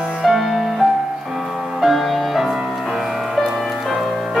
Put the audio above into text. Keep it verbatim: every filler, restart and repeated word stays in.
(no speech)